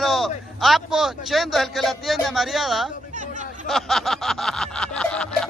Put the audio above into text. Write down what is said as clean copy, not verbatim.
Ah, pues, Chendo es el que la tiene mareada.